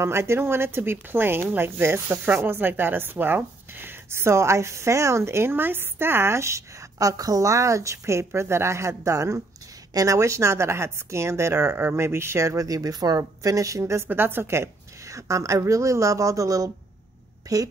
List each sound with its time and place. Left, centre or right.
0.0 s speech: right
14.0 s speech: right
17.4 s a sound: right